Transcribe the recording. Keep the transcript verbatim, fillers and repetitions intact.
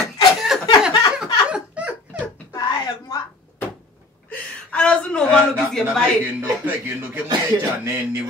Aya mwa. Arazu no valukisie mbai. Pe kindu pe kindu kimwe cha neni.